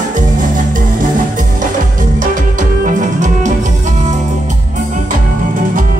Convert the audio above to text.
(no speech)